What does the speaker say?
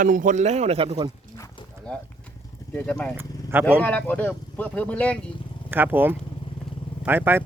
ลุงพลแล้วนะครับ ทุกคน เอาละ เจอกันใหม่ ครับผม เดี๋ยวรอรับออเดอร์เพื่อมือแรงอีก ครับผม ไปไป